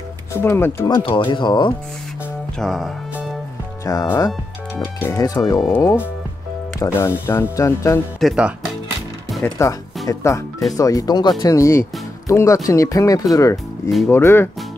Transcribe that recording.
수분만 좀만 더 해서, 자, 이렇게 해서요. 짜잔 짠 짠 짠. 됐다, 됐다, 됐다, 됐어. 이 똥 같은 이 팩맨 푸드를 이거를.